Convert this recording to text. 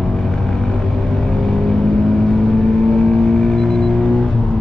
(no speech)